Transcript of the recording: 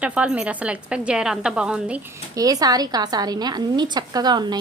Of all మీరు అసలు expect చేయరు, అంత బాగుంది. ఏ సారీ కా సారీనే, అన్నీ చక్కగా ఉన్నాయి.